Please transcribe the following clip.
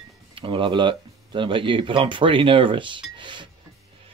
And we'll have a look. Don't know about you, but I'm pretty nervous.